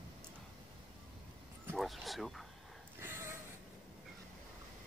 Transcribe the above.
You want some soup?